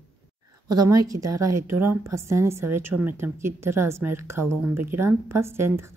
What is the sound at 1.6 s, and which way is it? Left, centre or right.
Speech, right.